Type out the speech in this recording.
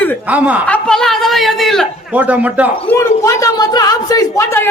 ஆமா. அப்பெல்லாம் அதெல்லாம் எதுவும் இல்ல. போட்டோ மட்டும். 3 போட்டா மாத்திரம் ஆஃப் சைஸ் போட்டா.